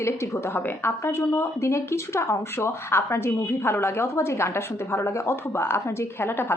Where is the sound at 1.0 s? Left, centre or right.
Left.